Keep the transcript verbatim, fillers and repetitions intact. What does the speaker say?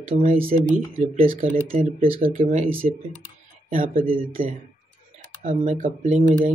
तो मैं इसे भी रिप्लेस कर लेते हैं। रिप्लेस करके मैं इसे पे यहाँ पे दे देते हैं। अब मैं कपलिंग में जाएंगे।